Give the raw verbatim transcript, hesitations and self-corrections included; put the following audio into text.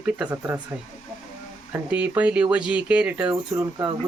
पित्ताचा त्रास आहे आणि ती पहिली वजी कॅरेट उचलून का.